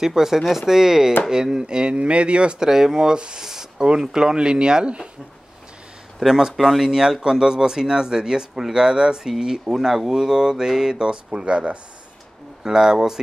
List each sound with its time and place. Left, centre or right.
0.0 s speech: centre; by 2.5 s right
2.6 s speech: centre
6.1 s speech: centre
6.5 s speech: centre
6.8 s speech: centre
12.6 s speech: centre